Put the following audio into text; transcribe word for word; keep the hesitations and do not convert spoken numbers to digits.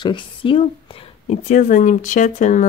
Сил, и те за ним тщательно.